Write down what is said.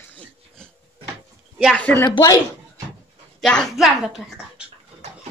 Ja se ne bojim. Ja znam da preskačem.